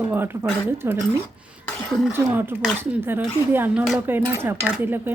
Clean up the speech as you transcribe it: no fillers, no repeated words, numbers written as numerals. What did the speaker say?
Water పడదు. చూడండి, కొంచెం వాటర్ పోసిన తర్వాత ఇది అన్నంలోకైనా చపాతీలోకైనా.